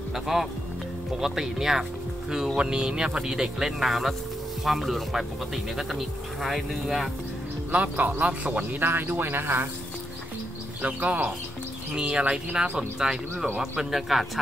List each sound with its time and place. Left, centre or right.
0.1 s speech: centre
7.7 s a man's voice: right
8.8 s speech: right
10.8 s a man's voice: right; by 14.4 s centre